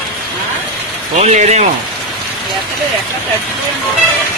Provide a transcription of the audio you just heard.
Phone లేదేమో. ఎక్కడ.